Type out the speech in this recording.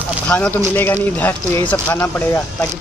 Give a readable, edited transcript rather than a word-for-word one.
अब खाना तो मिलेगा नहीं इधर, तो यही सब खाना पड़ेगा ताकि।